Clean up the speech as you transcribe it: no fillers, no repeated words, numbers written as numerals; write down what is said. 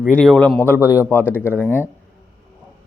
வீடியோவில் முதல் பதிவை பார்த்துட்டு இருக்கிறதுங்க.